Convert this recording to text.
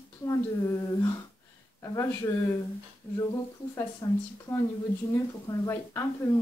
Point de... Avant, je recoupe, fasse un petit point au niveau du nœud pour qu'on le voie un peu mieux.